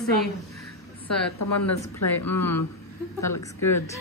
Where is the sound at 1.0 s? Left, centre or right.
Left.